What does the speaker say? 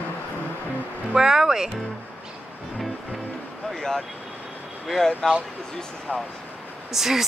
Where are we? Oh God. We are at Mount Zeus's house. Zeus.